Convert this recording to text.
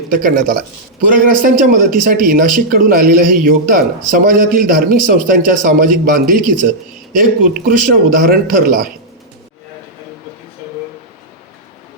व्यक्त करण्यात आला. पूरग्रस्तांच्या मदतीसाठी नाशिककडून आलेलं हे योगदान समाजातील धार्मिक संस्थांच्या सामाजिक बांधिलकीचं एक उत्कृष्ट उदाहरण ठरलं आहे. या ठिकाणी उपस्थित सर्व.